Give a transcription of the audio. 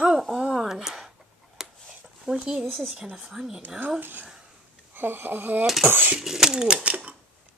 Come on. Wiki, this is kind of fun, you know?